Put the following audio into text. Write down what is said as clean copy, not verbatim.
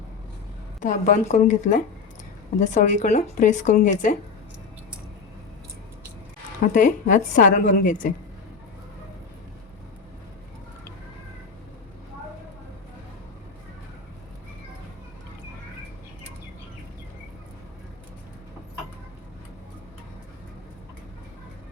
आता बंद करून घेतलं आहे. आता सगळीकडनं प्रेस करून घ्यायचं आहे. आता हे यात सारण भरून घ्यायचं आहे.